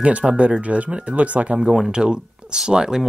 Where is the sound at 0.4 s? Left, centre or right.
Right.